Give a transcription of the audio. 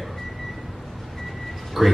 Great.